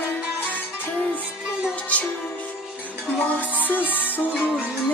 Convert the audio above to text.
Tezden açır, vaxtsız solur.